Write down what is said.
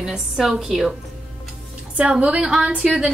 It's so cute. So moving on to the